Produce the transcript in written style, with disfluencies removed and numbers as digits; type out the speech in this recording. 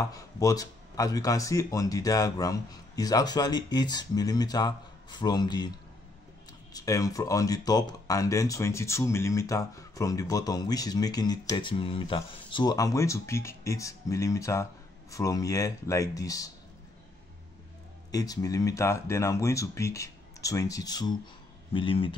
But as we can see on the diagram, it's actually 8 millimeter from the on the top and then 22 millimeter from the bottom, which is making it 30 millimeter. So I'm going to pick 8 millimeter from here like this, 8 millimeter, then I'm going to pick 22 millimeter.